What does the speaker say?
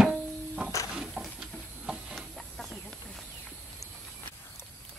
ចាក់ទឹកបន្តិច។